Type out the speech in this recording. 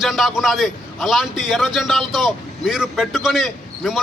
జెండాకున్నది. అలాంటి ఎర్ర జెండాలతో మీరు పెట్టుకొని మిమ్మల్ని.